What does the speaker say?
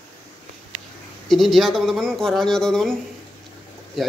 Ini dia teman-teman koralnya teman-teman. Ya,